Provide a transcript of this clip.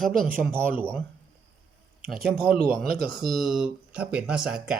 ครับ เรื่องชมพอหลวง ชมพอหลวงแล้วก็คือถ้าเป๋นภาษากล